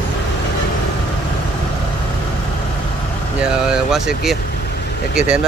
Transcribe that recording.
Giờ qua xe kia. Xe kia thì anh.